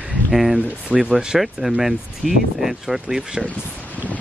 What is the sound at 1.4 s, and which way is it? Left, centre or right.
Speech, centre.